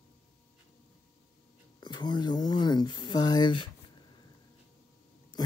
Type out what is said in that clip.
4 is a 1 and 5.